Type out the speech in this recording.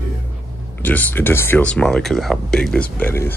It just feels smaller because of how big this bed is.